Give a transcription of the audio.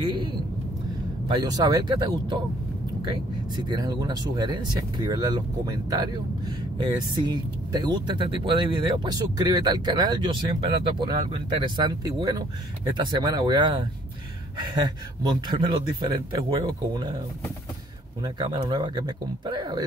Para yo saber que te gustó. ¿Okay? Si tienes alguna sugerencia, escríbela en los comentarios. Si te gusta este tipo de video, pues suscríbete al canal. Yo siempre trato de poner algo interesante y bueno. Esta semana voy a montarme los diferentes juegos con una cámara nueva que me compré. A ver.